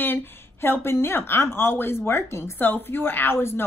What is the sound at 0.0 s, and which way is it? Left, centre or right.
Speech, left.